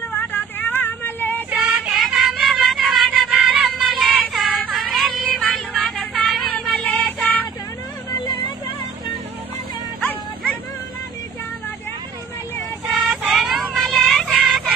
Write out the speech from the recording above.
Deva Mallesha.